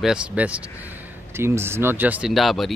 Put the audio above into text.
Best teams, not just in Dar, but